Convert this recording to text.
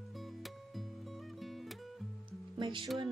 Make sure.